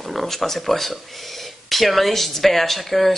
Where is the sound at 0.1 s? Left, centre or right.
Centre.